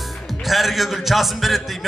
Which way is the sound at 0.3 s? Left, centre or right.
Centre.